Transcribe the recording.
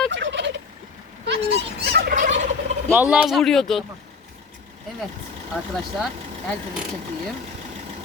Vallahi vuruyordun. Tamam. Evet arkadaşlar, el freni çekeyim.